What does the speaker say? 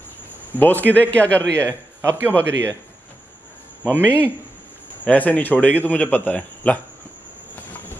Boss की देख क्या कर रही है, अब क्यों भग रही है? मम्मी ऐसे नहीं छोड़ेगी तो मुझे पता है। ला।